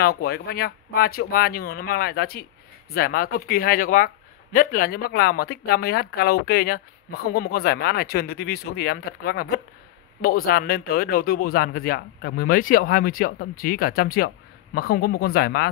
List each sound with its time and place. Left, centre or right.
0.0 s speech: left